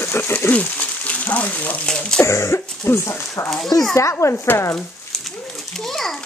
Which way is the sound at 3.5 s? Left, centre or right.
Centre.